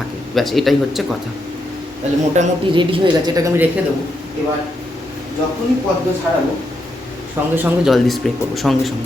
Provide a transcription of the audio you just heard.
ব্যাস, এটাই হচ্ছে কথা। তাহলে মোটামুটি রেডি হয়ে গেছে, এটাকে আমি রেখে দেবো। এবার যখনই পদ্ম ছাড়াবো সঙ্গে সঙ্গে জল দিয়ে স্প্রে করবো, সঙ্গে সঙ্গে।